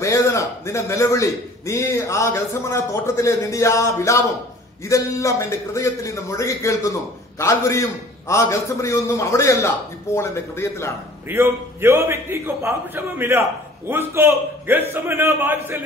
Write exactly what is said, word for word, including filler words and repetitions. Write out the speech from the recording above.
വേദന, നിന്റെ നിലവിളി, നീ ആ ഗത്സമന തോട്ടത്തിലെ നിന്റെ ആ വിലാപം, ഇതെല്ലാം എന്റെ ഹൃദയത്തിൽ നിന്ന് മുഴകി കേൾക്കുന്നു. കാൽവരിയും ആ ഗത്സമനയൊന്നും അവിടെയല്ല, ഇപ്പോൾ എന്റെ ഹൃദയത്തിലാണ്. प्रियो, जो व्यक्ति को पाप क्षमा मिला, उसको गेत्सेमने बाग से।